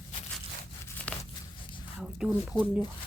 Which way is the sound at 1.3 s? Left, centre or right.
Left.